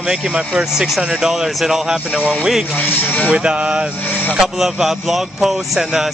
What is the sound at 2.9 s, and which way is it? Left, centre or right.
Speech, left.